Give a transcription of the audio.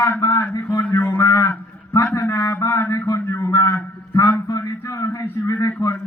ร้างบ้านให้คนอยู่มา พัฒนาบ้านให้คนอยู่มาทำเฟอร์นิเจอร์ให้ชีวิตให้คน